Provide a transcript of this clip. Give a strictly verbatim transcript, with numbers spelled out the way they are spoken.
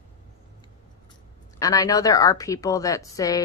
And I know there are people that say